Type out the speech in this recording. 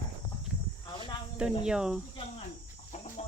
ต้นยอ